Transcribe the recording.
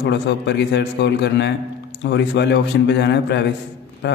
थोड़ा सा ऊपर की साइड स्क्रॉल करना है और इस वाले ऑप्शन पे जाना है, प्राइवेसी।